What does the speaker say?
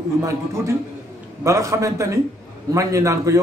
yu manqué tuuti, ba nga xamante ni mag ñi naan ko yow.